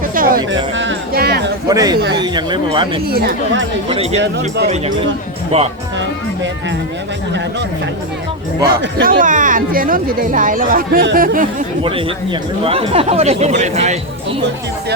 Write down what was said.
เจ้า จ้า บ่ได้คืออย่างเลยเมื่อวานนี่ อีหลีน่ะ บ่ได้เฮ็ดคลิปบ่ได้หยังเลยบ่ บ่ แล้วว่าอันเสียนนท์สิได้หลายแล้วว่ะ บ่ได้เฮ็ดหยังเลยว่าบ่ได้ถ่าย ผมเบิ่งคลิปเสีย